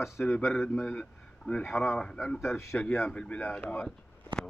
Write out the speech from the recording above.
يغسل ويبرد من الحرارة، لأنه تعرف الشقيان في البلاد.